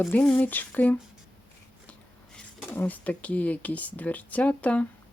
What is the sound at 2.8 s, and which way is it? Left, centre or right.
Speech, left.